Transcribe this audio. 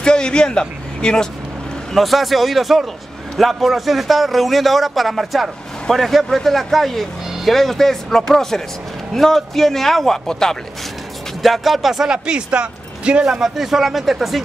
De Vivienda y nos hace oídos sordos. La población se está reuniendo ahora para marchar. Por ejemplo, esta es la calle que ven ustedes, Los Próceres. No tiene agua potable. De acá al pasar la pista, tiene la matriz solamente hasta 5.